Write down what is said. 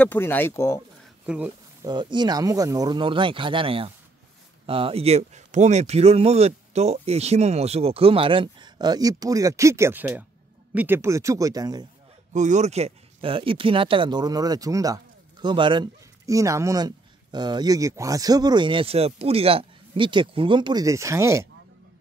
풀이 나 있고, 그리고 이 나무가 노릇노릇하게 가잖아요. 이게 봄에 비를 먹어도 힘을 못 쓰고, 그 말은 이 뿌리가 깊게 없어요. 밑에 뿌리가 죽고 있다는 거예요. 그리고 요렇게 잎이 났다가 노릇노릇하게 죽는다. 그 말은 이 나무는 여기 과습으로 인해서 뿌리가 밑에 굵은 뿌리들이 상해요.